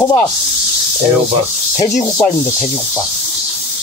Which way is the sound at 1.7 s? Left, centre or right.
Centre.